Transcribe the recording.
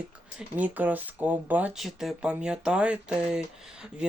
Мікроскоп, бачите, пам'ятаєте, він.